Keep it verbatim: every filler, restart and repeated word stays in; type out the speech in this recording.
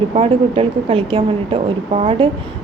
ഒരുപാട് കുട്ടികൾക്ക് കളിക്കാൻ വേണ്ടിയിട്ട് ഒരുപാട്.